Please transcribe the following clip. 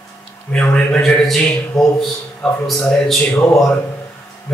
मैं हूं निर्मल चटर्जी। होप्स आप लोग सारे अच्छे हो और।